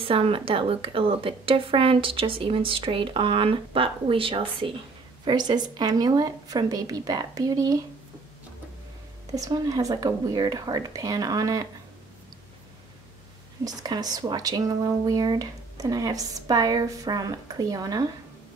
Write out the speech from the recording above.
Some that look a little bit different, just even straight on, but we shall see. First is Amulet from Baby Bat Beauty. This one has like a weird hard pan on it. I'm just kind of swatching a little weird. Then I have Spire from Clionadh.